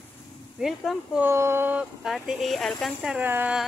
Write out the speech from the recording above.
Welcome po, Ate A. Alcantara.